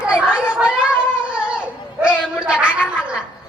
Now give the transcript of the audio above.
ए मुर्दा काय करायला लागला?